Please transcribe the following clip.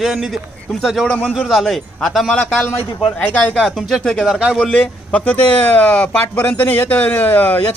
जे निधी तुमचं जेवढं मंजूर झालंय, आता मला काल माहिती पड, ऐका ऐका, तुमचेच ठेकेदार काय बोलले, फक्त ते पाटपर्यंत नाही येत.